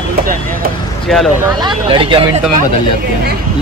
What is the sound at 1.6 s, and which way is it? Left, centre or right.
Speech, centre.